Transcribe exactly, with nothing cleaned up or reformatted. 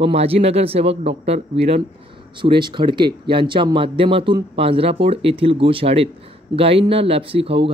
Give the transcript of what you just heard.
व माजी नगरसेवक डॉक्टर विरण सुरेश खडके यांच्या माध्यमातून पांजरापोळ येथील गोशाळेत गायींना लापसी खाऊ.